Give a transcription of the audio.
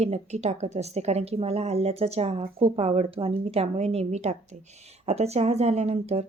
नक्की टाकत असते, कारण की मला आल्याचा चहा हा खूप आवडतो आणि मी त्यामुळे नेहमी टाकते. आता चहा झाल्यानंतर.